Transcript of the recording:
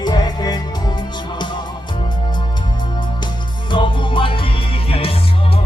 꿈처럼 너무 멀리 있어.